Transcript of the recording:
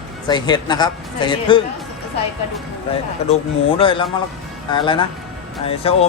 ใส่เห็ดนะครับ ใส่เห็ดผึ้ง ใส่กระดูกหมู ใส่กระดูกหมูด้วยแล้วมะละอะไรนะไอชะอม